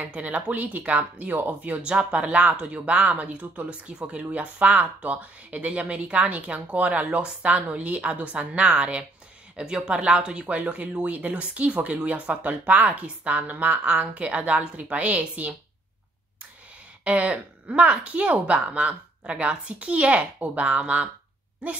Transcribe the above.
Nella politica. Io vi ho già parlato di Obama, di tutto lo schifo che lui ha fatto e degli americani che ancora lo stanno lì ad osannare. Vi ho parlato di quello che lui, dello schifo che lui ha fatto al Pakistan, ma anche ad altri paesi. Ma chi è Obama, ragazzi? Chi è Obama?